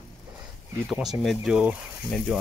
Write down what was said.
Dito kasi medyo